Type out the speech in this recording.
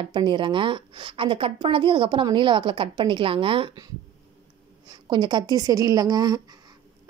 Cut பண்ணிடுறேங்க. அந்த cut பண்ணதையும் அதுக்கப்புறம் நம்ம நீள வாக்கில் கட் பண்ணிக்கலாங்க. கொஞ்சம் கத்தி சரியில்லைங்க.